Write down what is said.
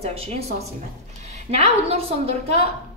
26 سنتيمتر. نعاود نرسم دركا.